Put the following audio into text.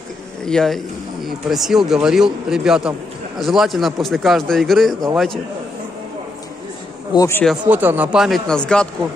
Я и просил, говорил ребятам, желательно после каждой игры давайте общее фото на память, на згадку.